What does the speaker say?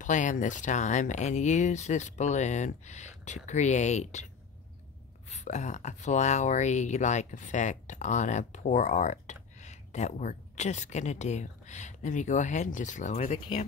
Plan this time and use this balloon to create a flowery like effect on a PourArt that we're just gonna do. Let me go ahead and just lower the camera.